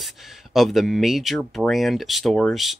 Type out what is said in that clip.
Of the major brand stores.